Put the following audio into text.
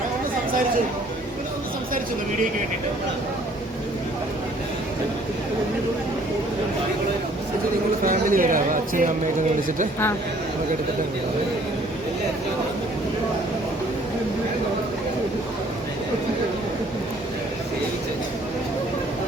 ഒന്ന് സംസാരിച്ചു, ഒന്ന് സംസാരിച്ചു വീഡിയോയ്ക്ക് വേണ്ടിയിട്ട്. ചേച്ചി, നിങ്ങൾ ഫാമിലി വരാമോ? അച്ഛനും അമ്മയൊക്കെ ഒന്ന് വിളിച്ചിട്ട് നമുക്ക് എടുത്തിട്ട്.